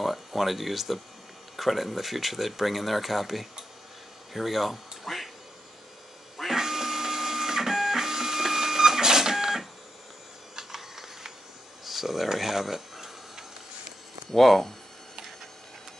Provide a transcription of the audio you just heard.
Wanted to use the credit in the future, they'd bring in their copy. Here we go. So there we have it. Whoa.